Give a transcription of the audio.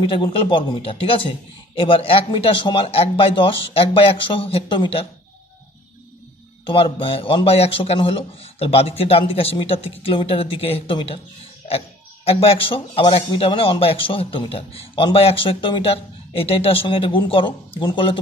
Metre গুণ করলে বর্গমিটার, ঠিক আছে। এবার 1 মিটার সমান 1/10, 1/100 হেক্টোমিটার। তোমার 1/100 কেন হলো? তাহলে বাদিক থেকে ডান দিকে আসে, মিটার থেকে কিলোমিটারের দিকে হেক্টোমিটার, 1/100, আবার 1 মিটার মানে 1/100 হেক্টোমিটার, 1/100 হেক্টোমিটার। এটার সঙ্গে এটা গুণ করো, গুণ করলে।